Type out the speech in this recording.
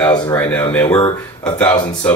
Right now, man. We're 1,000 subs.